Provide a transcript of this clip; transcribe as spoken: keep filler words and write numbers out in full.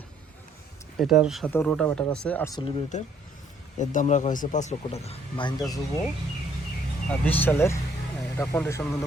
এটার সাথেও রোটাভেটার আছে আটচল্লিশ মিনিটের, এর দাম রাখা হয়েছে পাঁচ লক্ষ টাকা। মাহিন্দ্রা যুব বিশ সালের, এটা কন্ডিশন কিন্তু।